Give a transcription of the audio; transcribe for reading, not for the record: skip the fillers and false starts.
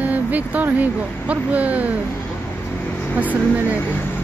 فيكتور هيغو قرب قصر الملكي.